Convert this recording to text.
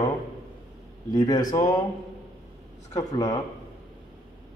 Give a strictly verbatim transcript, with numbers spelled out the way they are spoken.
Rib에서 scapula.